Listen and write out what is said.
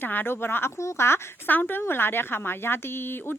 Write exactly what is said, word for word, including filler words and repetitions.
ဒါတို့ပေါ့နော်အခုကဆောင်းတွင်းဝင်လာတဲ့အခါမှာရာသီဥ